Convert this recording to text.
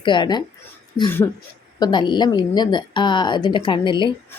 അപ്പം നല്ല മിന്നുന്ന അതിന്റെ കണ്ണില്ലേ.